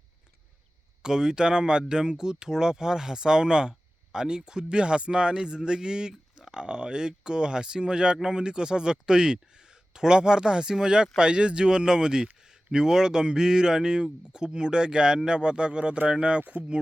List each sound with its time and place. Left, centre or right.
1.0 s speech: right
16.4 s speech: right